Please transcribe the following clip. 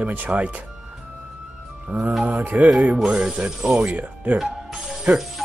Damage hike. Okay, where is it? Oh yeah, there. Here.